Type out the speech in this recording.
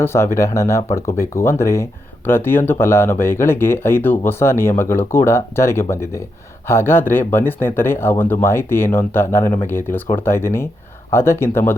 6,000 ಹಣನ ಪಡ್ಕೋಬೇಕು ಅಂದರೆ ಪ್ರತಿಯೊಂದು ಫಲಾನುಭವಿಗಳಿಗೆ 5 ಹೊಸ ನಿಯಮಗಳು ಕೂಡ ಜಾರಿಗೆ ಬಂದಿದೆ. ಹಾಗಾದರೆ ಬನ್ನಿ ಸ್ನೇಹಿತರೆ, ಆ ಒಂದು ಮಾಹಿತಿ ಏನು ಅಂತ ನಾನು ನಿಮಗೆ ತಿಳಿಸ್ಕೊಡ್ತಾ ಇದ್ದೀನಿ. ಅದಕ್ಕಿಂತ ಮೊದಲು.